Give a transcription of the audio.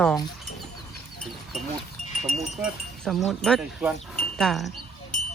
2 สมุด สมุดเบิด สมุดเบิด ใส่ส่วน จ้า